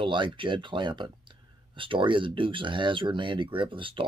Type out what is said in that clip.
Life Jed Clampett. The story of the Dukes of Hazzard and Andy Griffith.